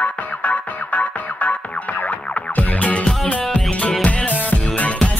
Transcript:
Work it harder, make it better, do it.